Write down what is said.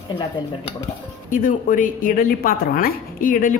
എല്ലാത്തിലും പുരട്ടി കൊടുക്കാം. ഇത് ഒരു ഇഡലി പാത്രമാണ്. ഈ ഇഡലി